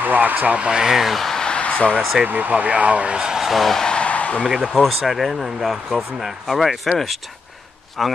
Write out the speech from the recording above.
rocks out by hand, so that saved me probably hours. So let me get the post set in and go from there. All right, finished. I'm